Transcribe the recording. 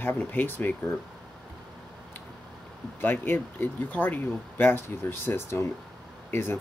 Having a pacemaker, like your cardiovascular system isn't